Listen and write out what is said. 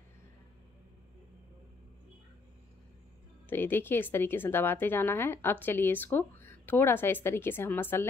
तो ये देखिए इस तरीके से दबाते जाना है। अब चलिए इसको थोड़ा सा इस तरीके से हम मसल लें।